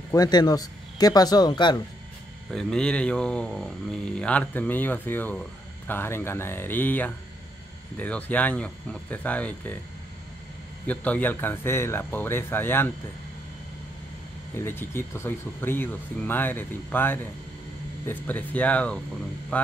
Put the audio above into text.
Cuéntenos, ¿qué pasó, don Carlos? Pues mire, mi arte mío ha sido trabajar en ganadería de 12 años. Como usted sabe que yo todavía alcancé la pobreza de antes. Desde chiquito soy sufrido, sin madre, sin padre, despreciado por mis padres.